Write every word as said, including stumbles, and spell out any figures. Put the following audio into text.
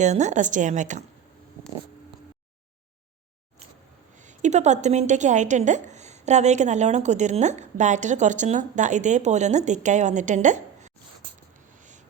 ഇതൊന്ന് റെസ്റ്റ് ചെയ്യാൻ വെക്കാം. ഇപ്പോൾ പത്ത് മിനിറ്റൊക്കെ ആയിട്ടുണ്ട്. റവയൊക്കെ നല്ലോണം കുതിർന്ന് ബാറ്റർ കുറച്ചൊന്ന് ദാ ഇതേപോലെ ഒന്ന് തിക്കായി വന്നിട്ടുണ്ട്.